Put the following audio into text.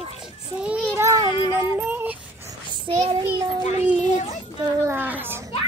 Sit on the net, sitting underneath the lights.